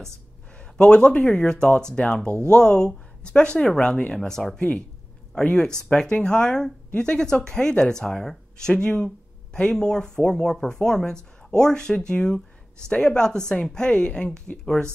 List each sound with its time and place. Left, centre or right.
0.6 s speech: left
4.3 s speech: centre
4.6 s speech: left
6.1 s speech: left